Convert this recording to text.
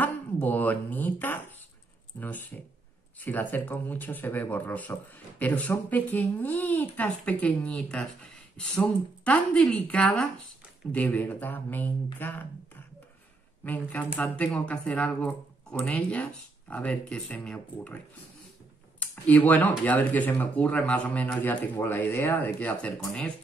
Bonitas, no sé, si la acerco mucho se ve borroso, pero son pequeñitas, pequeñitas, son tan delicadas, de verdad, me encantan, me encantan. Tengo que hacer algo con ellas, a ver qué se me ocurre. Y bueno, ya a ver qué se me ocurre, más o menos ya tengo la idea de qué hacer con esto.